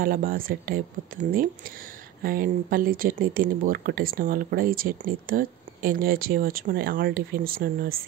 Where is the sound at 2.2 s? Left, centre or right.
Right.